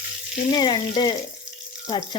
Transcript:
പിന്നെ 2 പച്ച.